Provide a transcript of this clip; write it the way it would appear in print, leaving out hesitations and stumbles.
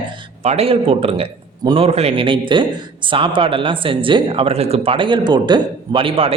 படையல் போட்டுருங்க. முன்னோர்களை நினைத்து சாப்பாடெல்லாம் செஞ்சு அவர்களுக்கு படையல் போட்டு வழிபாடை.